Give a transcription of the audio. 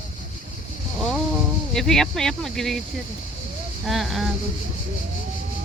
Oo, Efe yapma yapma, geri geçer. Ha, bak.